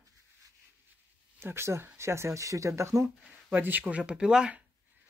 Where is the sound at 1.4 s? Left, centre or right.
Right.